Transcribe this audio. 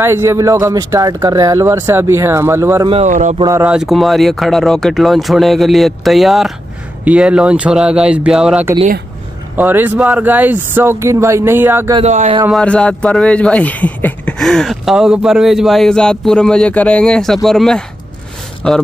Guys ये vlog हम start कर रहे हैं अलवर से। अभी हैं हम अलवर में और अपना राजकुमार ये खड़ा रॉकेट लॉन्च होने के लिए तैयार। ये लॉन्च हो रहा है गाइस ब्यावरा के लिए। और इस बार गाइस शौकीन भाई नहीं आके तो आए हमारे साथ परवेज भाई। और परवेज भाई के साथ पूरे मजे करेंगे सफ़र में। और।